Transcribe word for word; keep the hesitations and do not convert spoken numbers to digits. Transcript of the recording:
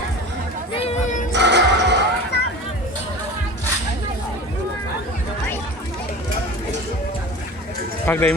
พักใด